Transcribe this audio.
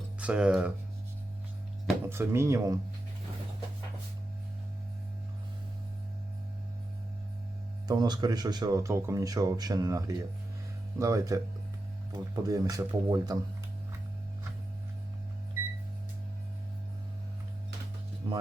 Це мінімум. То воно, скоріше всього, толком нічого взагалі не нагріє. Давайте подивимося по вольтам.